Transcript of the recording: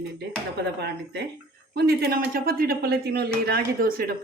ದಪ್ಪ ದಪ್ಪ ಆಡಿತ್ತೆ. ಒಂದಿತ್ತೆ ನಮ್ಮ ಚಪಾತಿ ಡಪ್ಪಲೆ ತಿನ್ನೋಲಿ, ರಾಗಿ ದೋಸೆ.